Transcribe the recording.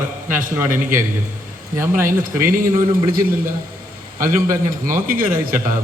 National award എനിക്കായിരിക്കും. ഞാൻ പറഞ്ഞു, അതിന് സ്ക്രീനിങ്ങിന് പോലും വിളിച്ചില്ലല്ലോ, അതിനു മുമ്പ് എങ്ങനെ നോക്കിക്കോ രാജേട്ടാ.